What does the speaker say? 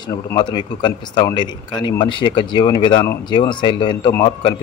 వచ్చినప్పుడు మాత్రం ఎక్కువ కనిపిస్తూ ఉండేది. కానీ మనిషి యొక్క జీవన విధానం, జీవన శైలిలో ఎంతో మార్పు కనిపిస్తుంది.